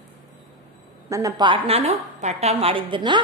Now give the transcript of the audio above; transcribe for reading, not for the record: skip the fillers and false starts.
ನಾನು ಪಾಠ ಮಾಡಿದ್ದನ್ನು.